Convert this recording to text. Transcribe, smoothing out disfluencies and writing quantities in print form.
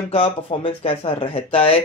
का परफॉर्मेंस कैसा रहता है।